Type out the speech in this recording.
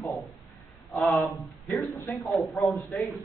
Sinkhole. Here's the sinkhole prone states.